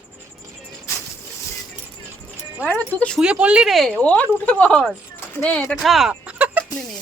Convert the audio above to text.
আরে তুই তো শুয়ে পড়লি রে, ও উঠে বস, নে এটা খা। নে।